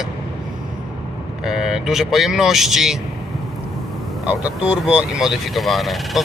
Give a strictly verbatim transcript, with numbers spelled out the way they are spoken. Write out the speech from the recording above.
E, duże pojemności, auta turbo i modyfikowane.